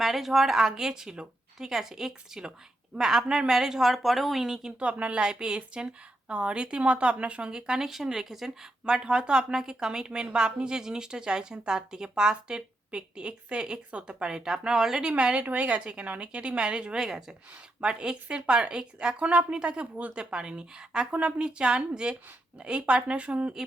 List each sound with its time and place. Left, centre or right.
0.0 s a woman's voice: centre
4.9 s a woman's voice: right
15.1 s a woman's voice: right
20.3 s a woman's voice: centre